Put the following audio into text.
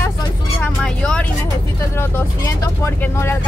Soy su hija mayor y necesito los 200 porque no le alcanza.